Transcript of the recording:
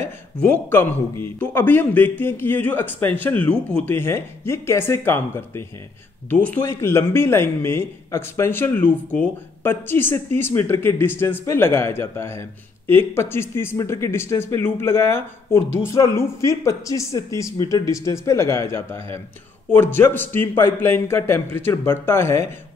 वो कम होगी। तो अभी हम देखते हैं कि ये जो एक्सपेंशन लूप होते हैं ये कैसे काम करते हैं। दोस्तों, एक लंबी लाइन में एक्सपेंशन लूप को 25 से 30 मीटर के डिस्टेंस पे लगाया जाता है। एक 25-30 मीटर के डिस्टेंस पे लूप लगाया और दूसरा लूप फिर 25 से 30 मीटर डिस्टेंस पे लगाया जाता है। और जब स्टीम पाइपलाइन का टेम्परेचर बढ़ता है।